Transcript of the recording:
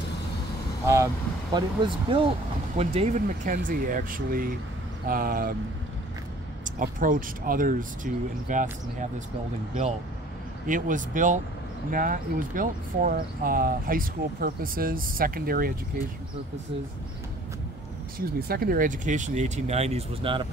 But it was built when David Mackenzie actually approached others to invest and have this building built. It was built for high school purposes, secondary education purposes. Excuse me, secondary education in the 1890s was not a